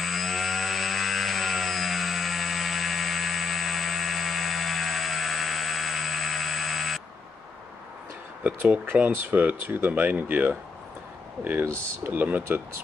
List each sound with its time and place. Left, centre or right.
0.0 s chainsaw: centre
8.5 s speech: right
12.0 s speech: right